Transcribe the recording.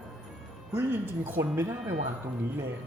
เฮ้ยจริงๆ คนไม่น่าไปวางตรงนี้เลย